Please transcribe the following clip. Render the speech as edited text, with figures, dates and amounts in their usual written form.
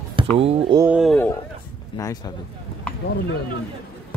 So oh nice.